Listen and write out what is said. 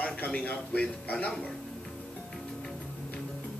Coming up with a number.